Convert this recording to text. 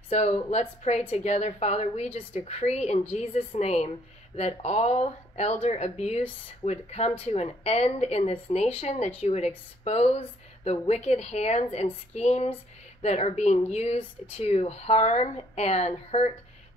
So let's pray together. Father, we just decree in Jesus' name that all elder abuse would come to an end in this nation, that you would expose the wicked hands and schemes that are being used to harm and hurt